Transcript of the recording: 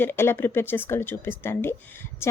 ఎలా ప్రిపేర్ చేసుకోవాలో చూపిస్తాండి.